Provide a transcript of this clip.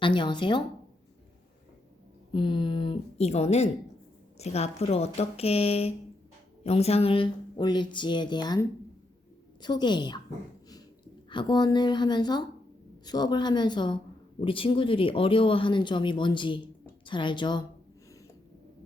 안녕하세요. 이거는 제가 앞으로 어떻게 영상을 올릴지에 대한 소개예요. 학원을 하면서 수업을 하면서 우리 친구들이 어려워하는 점이 뭔지 잘 알죠?